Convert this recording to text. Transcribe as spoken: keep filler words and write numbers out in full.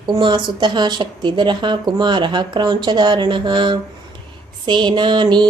ಉಮಾಸುತಃ ಶಕ್ತಿಧರಃ ಕುಮಾರಃ ಕ್ರೌಂಚಧಾರಣಃ. ಸೇನಾನಿ.